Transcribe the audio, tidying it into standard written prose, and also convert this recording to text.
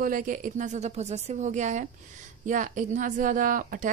लेके इतना ज़्यादा पॉजेसिव हो गया है या इतना ज़्यादा अटैच।